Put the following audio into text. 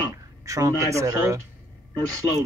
Trump, etc. Nor slow.